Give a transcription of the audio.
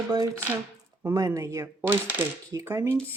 Подобаються. У мене є ось такі камінці.